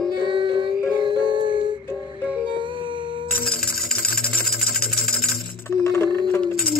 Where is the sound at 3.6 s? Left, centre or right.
Left.